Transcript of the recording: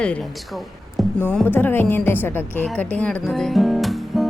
നോമ്പ് തുറ കഴിഞ്ഞതിന്റെ ശേഷം കേക്ക് കട്ടിങ് നടന്നത്.